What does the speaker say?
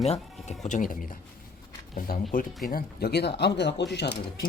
이렇게 고정이 됩니다. 그런 다음 골드핀은 여기다 아무데나 꽂으셔도 돼요.